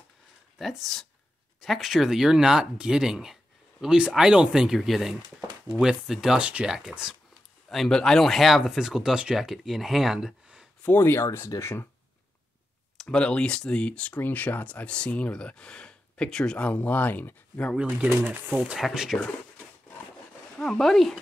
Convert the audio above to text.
That's texture that you're not getting. At least I don't think you're getting with the dust jackets. But I don't have the physical dust jacket in hand for the artist edition. But at least the screenshots I've seen or the pictures online, you aren't really getting that full texture. Come on, buddy.